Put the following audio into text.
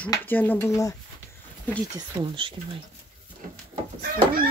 Где она была? Идите, солнышки мои.